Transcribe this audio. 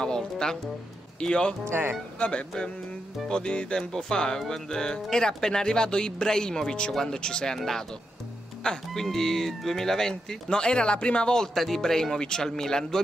Volta? Io? Vabbè, un po' di tempo fa, quando... Era appena arrivato Ibrahimovic quando ci sei andato. Ah, quindi 2020? No, era la prima volta di Ibrahimovic al Milan.